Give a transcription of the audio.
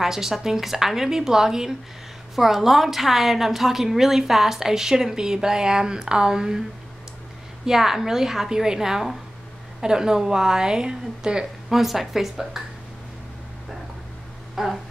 Or something, because I'm gonna be blogging for a long time and I'm talking really fast. I shouldn't be, but I am. Yeah, I'm really happy right now. I don't know why. There, one sec, Facebook. Oh.